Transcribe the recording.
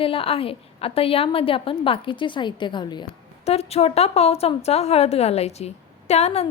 आहे. आता यामध्ये आपण बाकीचे साहित्य घालूया. तर छोटा पाव चमचा हळद घालायची. त्यानंतर.